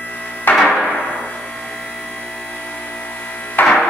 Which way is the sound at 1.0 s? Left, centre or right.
Left.